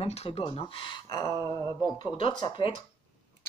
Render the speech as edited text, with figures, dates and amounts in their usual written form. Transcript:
Même très bonne, hein. Bon, pour d'autres, ça peut être